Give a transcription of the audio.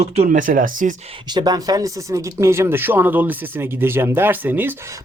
Mesela siz işte ben Fen Lisesi'ne gitmeyeceğim de şu Anadolu Lisesi'ne gideceğim derseniz.